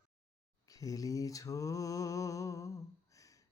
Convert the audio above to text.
খেলিছ।